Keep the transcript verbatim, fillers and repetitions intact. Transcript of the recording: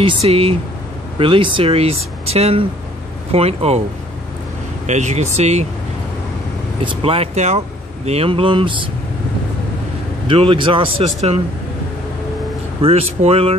C Release Series ten point oh. As you can see, it's blacked out, the emblems, dual exhaust system, rear spoiler.